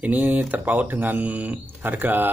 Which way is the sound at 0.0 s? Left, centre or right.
Right.